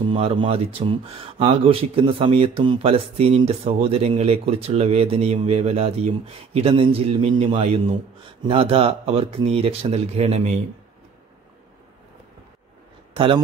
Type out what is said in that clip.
അർമാദിച്ചും ആഘോഷിക്കുന്ന സമയത്തും ഫലസ്തീനിന്റെ സഹോദരങ്ങളെക്കുറിച്ചുള്ള വേദനയും വേവലാതിയും ഇടനെഞ്ചിൽ മിന്നുമായുന്നു. നാഥ, അവർക്ക് നീ രക്ഷ നൽകണമേ.